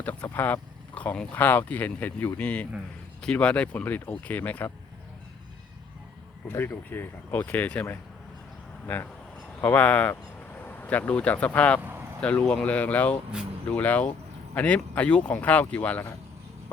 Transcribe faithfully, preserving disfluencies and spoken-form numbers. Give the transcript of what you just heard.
จากสภาพของข้าวที่เห็นเห็นอยู่นี่ อืม คิดว่าได้ผลผลิตโอเคไหมครับ ผลผลิตโอเคครับ โอเคใช่ไหมนะเพราะว่าจากดูจากสภาพจะรวงเริงแล้ว อืม ดูแล้ว อันนี้อายุของข้าวกี่วันแล้วครับ